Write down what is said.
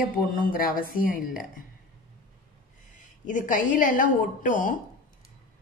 போடணுங்கிற அவசியம் இல்லை. இது கையிலெல்லாம் ஒட்டும்.